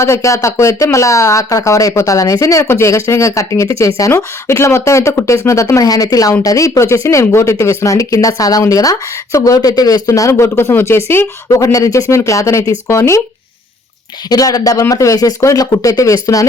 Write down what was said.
తర్వాత తక్కువ అయితే మళ్ళీ అక్కడ కవర్ అయిపోతుంది అనేసి నేను కొంచెం ఎక్స్ట్రా కటింగ్ అయితే చేశాను. ఇట్లా మొత్తం అయితే కుట్టేసుకున్న తర్వాత మన హ్యాండ్ అయితే ఇలా ఉంటుంది. ఇప్పుడు వచ్చేసి నేను గోటు అయితే వేస్తున్నాను. కింద సాదా ఉంది కదా, సో గోటు అయితే వేస్తున్నాను. గోటు కోసం వచ్చేసి 1.5 ఇంచెస్ నేను క్లాత్ అనేది తీసుకొని ఇట్లా డబల్ మడత వేసేసుకొని ఇట్లా కుట్టు అయితే వేస్తున్నాను.